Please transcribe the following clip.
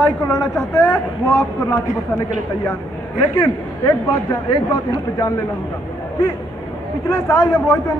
को लड़ना चाहते हैं, वो आपको लाठी बरसाने के लिए तैयार है। लेकिन एक बात यहाँ पे जान लेना होगा कि पिछले साल जब रोहित।